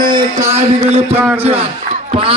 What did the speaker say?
काय बिघडले पंचा.